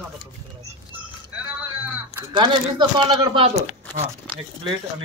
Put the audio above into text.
गाणे नुसतं तोंडाकडे पाहतो. हा, एक प्लेट आणि.